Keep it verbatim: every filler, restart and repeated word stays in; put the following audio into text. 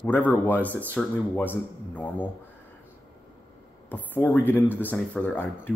Whatever it was, it certainly wasn't normal. Before we get into this any further, I do